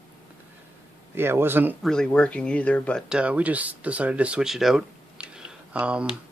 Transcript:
Yeah, it wasn't really working either, but we just decided to switch it out.